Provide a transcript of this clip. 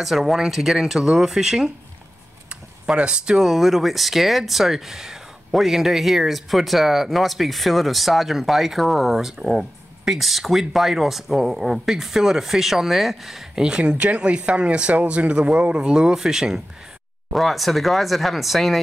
That are wanting to get into lure fishing but are still a little bit scared. So what you can do here is put a nice big fillet of Sergeant Baker or big squid bait or big fillet of fish on there, and you can gently thumb yourselves into the world of lure fishing. Right, so the guys that haven't seen